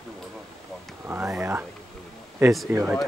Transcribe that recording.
Ah ja, ist eh heute.